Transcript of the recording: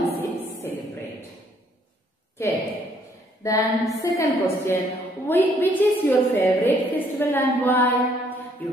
Is it celebrated? Okay. Then second question, which is your favorite festival and why? You